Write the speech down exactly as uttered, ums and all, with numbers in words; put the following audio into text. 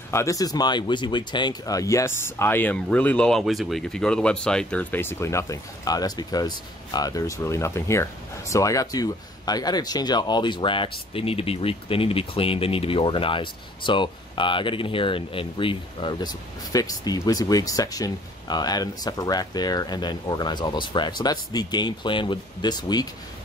Uh, this is my WYSIWYG tank. Uh, yes, I am really low on WYSIWYG. If you go to the website, there's basically nothing. Uh, that's because uh, there's really nothing here. So I got to, I got to change out all these racks. They need to be re they need to be cleaned. They need to be organized. So uh, I got to get in here and, and re uh, just fix the WYSIWYG section, uh, add a separate rack there, and then organize all those frags. So that's the game plan with this week.